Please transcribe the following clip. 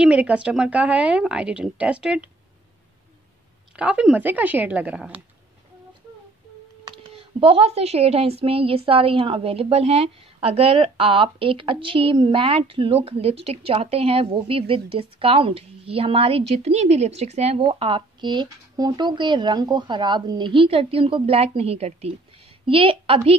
ये मेरे कस्टमर का है, I didn't test it. काफ़ी मज़े का शेड लग रहा है। बहुत से शेड हैं इसमें, ये सारे यहाँ अवेलेबल हैं। अगर आप एक अच्छी matte look lipstick चाहते हैं, वो भी विद डिस्काउंट, ये हमारी जितनी भी लिपस्टिक्स हैं वो आपके होंठों के रंग को ख़राब नहीं करती, उनको ब्लैक नहीं करती। ये अभी।